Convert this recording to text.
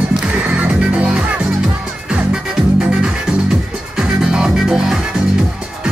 (no speech)